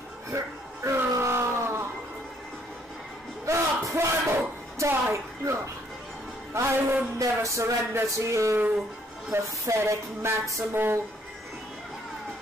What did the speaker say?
Primal! Die! I will never surrender to you, pathetic Maximal.